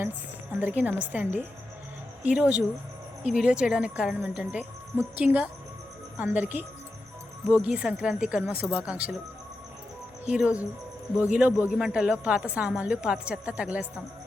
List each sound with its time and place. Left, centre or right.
0.6 s a woman's voice: right
10.2 s a woman's voice: right